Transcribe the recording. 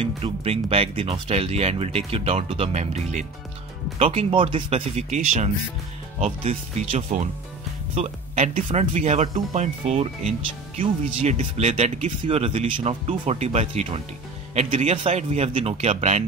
To bring back the nostalgia and will take you down to the memory lane. Talking about the specifications of this feature phone, so at the front we have a 2.4-inch QVGA display that gives you a resolution of 240 by 320. At the rear side we have the Nokia brand